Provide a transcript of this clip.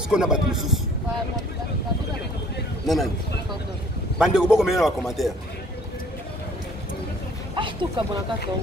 Sikoyo na bato mosusu na nani, bandeko bokomela na bacommentaire. Ah, tokabona kaka.